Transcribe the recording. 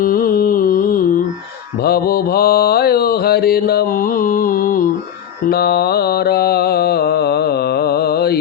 ভবভয়হরিণম নারায়ণম।